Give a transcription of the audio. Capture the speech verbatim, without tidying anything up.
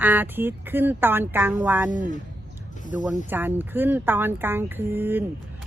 อาทิตย์ขึ้นตอนกลางวัน ดวงจันทร์ขึ้นตอนกลางคืน